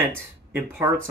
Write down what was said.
Imparts